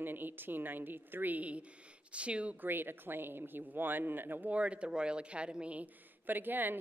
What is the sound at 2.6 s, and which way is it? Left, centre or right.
Speech, right.